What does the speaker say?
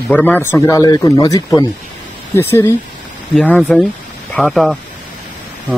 बर्माड सङ्ग्रहालयको नजिक पनि यसरी यहाँ चाहिँ फाटा।